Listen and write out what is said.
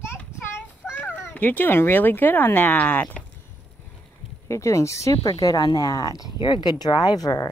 You're doing really good on that. You're doing super good on that. You're a good driver.